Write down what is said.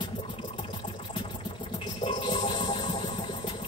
(no speech)